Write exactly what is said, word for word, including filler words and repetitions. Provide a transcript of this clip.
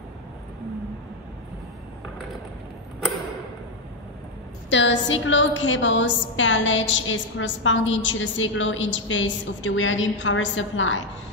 The signal cable's back latch is corresponding to the signal interface of the welding power supply.